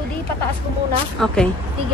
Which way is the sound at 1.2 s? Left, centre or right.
Centre.